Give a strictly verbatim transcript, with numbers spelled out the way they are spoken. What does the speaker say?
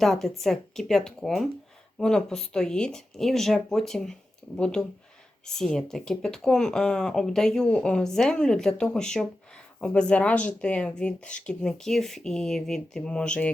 Дати це кип'ятком, воно постоїть і вже потім буду сіяти. Кип'ятком обдаю землю для того, щоб обеззаражити від шкідників і від, може,